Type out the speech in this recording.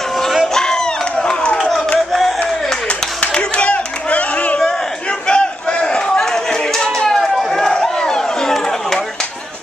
You bet! You bet! You bet!